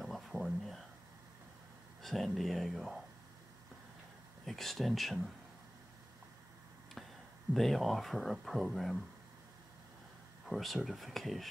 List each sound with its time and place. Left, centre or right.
0.0 s a sound: centre
2.0 s speech: centre
4.5 s speech: centre
7.5 s speech: centre
10.4 s speech: centre